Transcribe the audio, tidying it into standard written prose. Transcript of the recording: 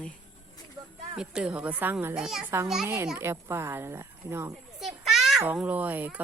มิเตอร์เขาก็สั่งนั่นแหละ สั่งในแอปป้านั่นแหละพี่น้อง 200